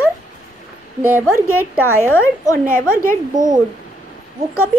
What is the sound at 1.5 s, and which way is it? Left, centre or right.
Speech, right.